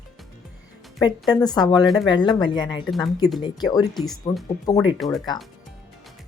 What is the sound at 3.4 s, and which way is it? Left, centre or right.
Speech, centre.